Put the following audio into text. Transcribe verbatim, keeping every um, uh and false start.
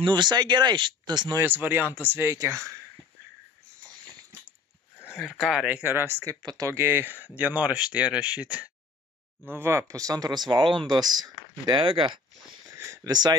Nu visai gerai šitas naujas variantas veikia. Ir ką, reikia rast, kaip patogiai dienoraštyje rašyt. Nu va, pusantros valandos dega. Visai.